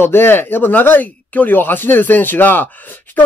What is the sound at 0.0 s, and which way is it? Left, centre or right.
Speech, left.